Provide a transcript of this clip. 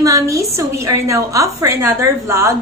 Mommy, so we are now up for another vlog.